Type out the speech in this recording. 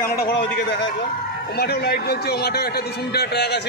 আমরা ঘোরা ওইদিকে দেখা একবার। ও মাঠেও লাইট জ্বলছে, ও মাঠেও একটা 200 মিটার ট্র্যাক আছে।